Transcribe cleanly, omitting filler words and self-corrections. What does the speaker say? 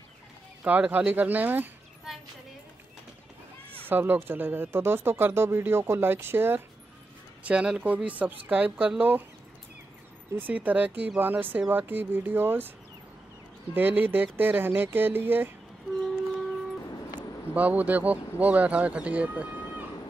Card खाली करने में सब लोग चले गए। तो दोस्तों कर दो वीडियो को like share, channel को भी सब्सक्राइब कर लो। इसी तरह की वानर सेवा की वीडियोस डेली देखते रहने के लिए। बाबू देखो वो बैठा है खटिए पे।